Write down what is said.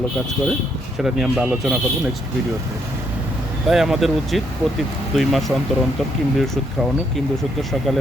কাজ করে, সেটা নিয়ে আমরা আলোচনা করব নেক্সট ভিডিওতে। তাই আমাদের উচিত প্রতি 2 মাস অন্তর অন্তর কৃমির ওষুধ খাওয়ানো। কৃমির ওষুধটা সকালে।